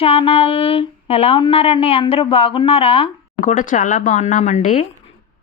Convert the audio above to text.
Channel. ఎలా ఉన్నారండి? అందరూ బాగున్నారా? కూడా చాలా బాగున్నామండి.